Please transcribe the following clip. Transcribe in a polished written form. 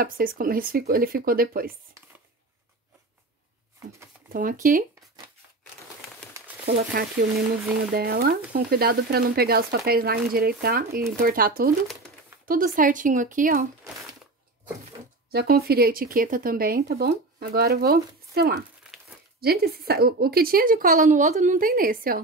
Pra vocês como ele ficou depois. Então, aqui, colocar aqui o mimozinho dela, com cuidado pra não pegar os papéis lá e endireitar e entortar tudo. Tudo certinho aqui, ó. Já conferi a etiqueta também, tá bom? Agora eu vou selar. Gente, o que tinha de cola no outro não tem nesse, ó.